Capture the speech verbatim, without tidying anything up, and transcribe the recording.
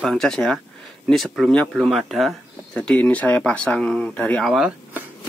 Lubang cas ya. Ini sebelumnya belum ada, jadi ini saya pasang dari awal.